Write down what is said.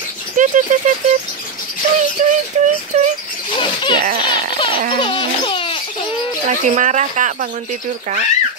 Tit, tit, tit, tit. Tui, tui, tui, tui. Ya. Lagi marah, Kak, bangun tidur, Kak.